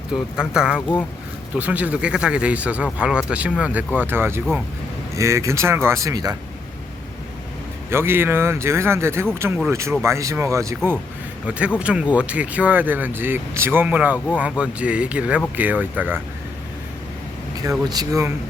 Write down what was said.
또 땅땅하고 또 손질도 깨끗하게 돼 있어서 바로 갖다 심으면 될 것 같아 가지고 예, 괜찮은 것 같습니다. 여기는 이제 회사인데 태국 종구를 주로 많이 심어 가지고 태국 종구 어떻게 키워야 되는지 직원분하고 한번 이제 얘기를 해볼게요. 이따가. 이렇게 하고 지금.